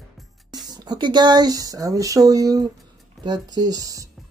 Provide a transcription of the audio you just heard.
Okay guys, I will show you that is.